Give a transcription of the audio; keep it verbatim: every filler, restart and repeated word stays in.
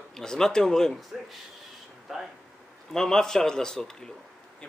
אז מה אתם אומרים? מחזיק שנתיים. מה, מה אפשר אז לעשות, כאילו? אם